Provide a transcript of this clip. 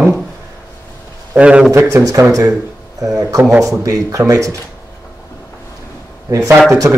All victims coming to Kumhof would be cremated. And in fact, they took